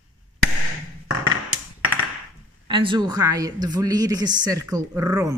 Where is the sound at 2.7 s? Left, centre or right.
Centre.